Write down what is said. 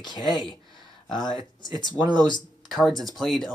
Decay. It's one of those cards that's played a